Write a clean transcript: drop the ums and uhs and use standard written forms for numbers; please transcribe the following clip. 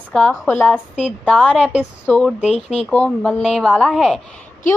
का खुलासेदार एपिसोड देखने को मिलने वाला है। क्यों?